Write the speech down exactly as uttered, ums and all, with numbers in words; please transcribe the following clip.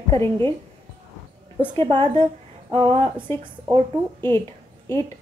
करेंगे। उसके बाद सिक्स और to eight, eight.